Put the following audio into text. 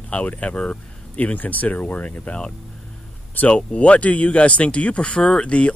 I would ever even consider worrying about. So what do you guys think? Do you prefer the